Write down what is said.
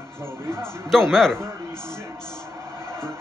Don't matter.